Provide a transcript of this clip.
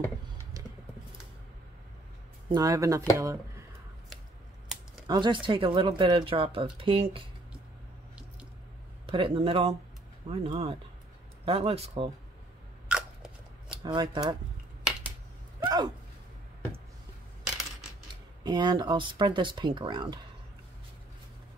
No, I have enough yellow. I'll just take a little bit of drop of pink, put it in the middle. Why not? That looks cool. I like that. Oh! And I'll spread this pink around.